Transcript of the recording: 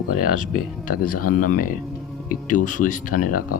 আসবে তাকে জাহান্নামের একটি উঁচু স্থানে রাখা।